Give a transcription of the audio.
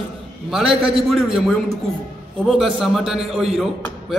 Malayika Jibuliru ye Mwoyo Mutukuvu. Oba ogassa amata ne oyiro.